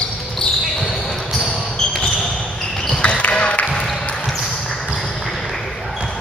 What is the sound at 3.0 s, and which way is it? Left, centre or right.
Basketball bounce, left.